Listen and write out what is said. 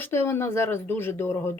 Коштує вона зараз дуже дорого.